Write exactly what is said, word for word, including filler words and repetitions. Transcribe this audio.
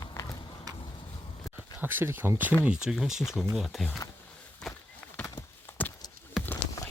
확실히 경치는 이쪽이 훨씬 좋은 것 같아요.